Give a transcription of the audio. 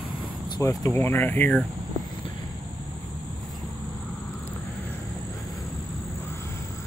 It's left the one right here.